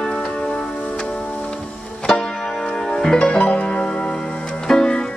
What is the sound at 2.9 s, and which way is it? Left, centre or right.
Music, centre.